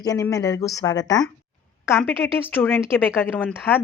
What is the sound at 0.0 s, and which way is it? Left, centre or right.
Speech, centre.